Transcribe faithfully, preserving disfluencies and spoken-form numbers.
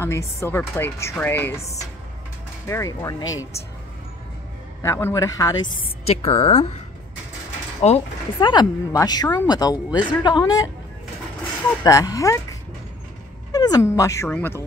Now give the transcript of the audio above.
On these silver plate trays. Very ornate. That one would have had a sticker. Oh, is that a mushroom with a lizard on it? What the heck? That is a mushroom with a